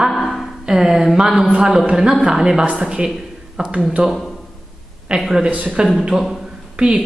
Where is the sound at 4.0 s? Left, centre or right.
Right.